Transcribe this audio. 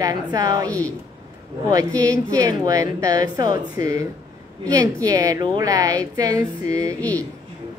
然遭遇。我今见闻得受持，愿解如来真实义。